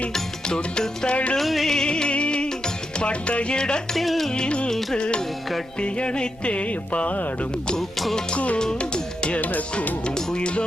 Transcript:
தொட்டு தழுவி பட்ட இடத்தில் இன்று கட்டியணைத்தே பாடும் குக்கு என கூவும் குயிலோ.